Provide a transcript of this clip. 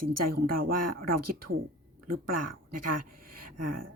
สินใจของเราว่าเราคิดถูกหรือเปล่านะคะ